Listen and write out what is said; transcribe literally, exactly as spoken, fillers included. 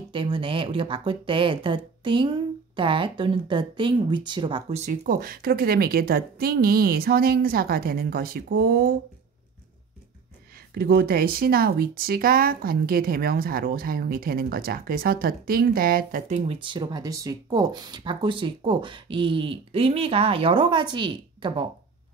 때문에 우리가 바꿀 때 the thing that 또는 the thing which로 바꿀 수 있고, 그렇게 되면 이게 the thing이 선행사가 되는 것이고 그리고 that이나 which가 관계 대명사로 사용이 되는 거죠. 그래서 the thing that, the thing which로 받을 수 있고 바꿀 수 있고, 이 의미가 여러 가지, 그러니까 뭐.